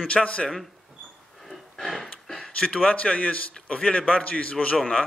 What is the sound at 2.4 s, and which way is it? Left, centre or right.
A man's voice, left.